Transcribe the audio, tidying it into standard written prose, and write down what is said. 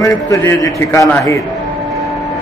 युक्त जे जे ठिकाण आहेत.